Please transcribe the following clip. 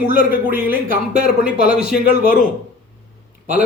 உள்ள இருக்கக்கூடியவங்களையும் கம்பேர் பண்ணி பல விஷயங்கள் வரும். பல.